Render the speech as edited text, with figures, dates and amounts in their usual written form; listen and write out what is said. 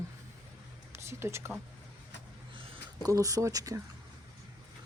Сіточка, колосочки.